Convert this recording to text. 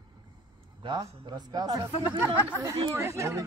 Да? Розказувати?